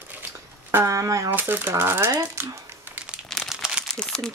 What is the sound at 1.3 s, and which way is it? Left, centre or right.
Speech, right.